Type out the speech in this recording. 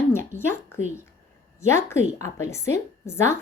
Який? Який апельсин за